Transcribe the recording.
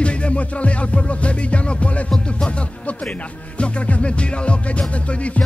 Y demuéstrale al pueblo sevillano cuáles son tus falsas doctrinas. No creas que es mentira lo que yo te estoy diciendo.